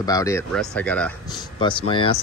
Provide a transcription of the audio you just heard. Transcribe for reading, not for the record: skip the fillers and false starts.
About it. Rest, I gotta bust my ass.